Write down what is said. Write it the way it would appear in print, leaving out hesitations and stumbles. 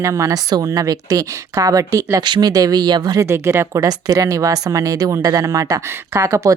మనస్సు ఉన్న వ్యక్తి. కాబట్టి లక్ష్మీదేవి ఎవరి దగ్గర కూడా స్థిర నివాసం అనేది ఉండదన్నమాట. కాకపోతే.